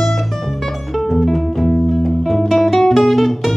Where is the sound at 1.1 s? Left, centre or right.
Centre.